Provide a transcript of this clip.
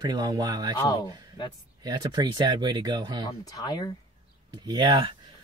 Pretty long while, actually. Oh, that's... Yeah, that's a pretty sad way to go, huh? On the tire? Yeah.